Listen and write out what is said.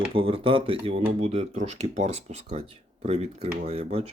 Повертати, і воно буде трошки пар спускати. Привідкриває, бачиш?